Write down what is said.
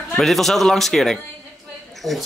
Maar dit was wel de langste keer, denk ik.